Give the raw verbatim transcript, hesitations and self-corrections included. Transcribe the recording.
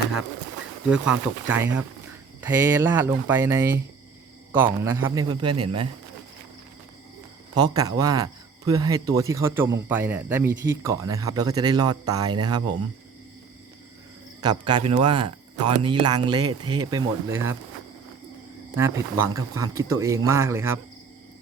นะครับ ด้วยความตกใจครับ เทราดลงไปใน กล่องนะครับนี่เพื่อนๆเห็นไหม เพราะกะว่าเพื่อให้ตัวที่เขาจมลงไปเนี่ยได้มีที่เกาะนะครับ แล้วก็จะได้รอดตายนะครับผม กลับกลายเป็นว่าตอนนี้รังเละเทะไปหมดเลยครับ น่าผิดหวังกับความคิดตัวเองมากเลยครับ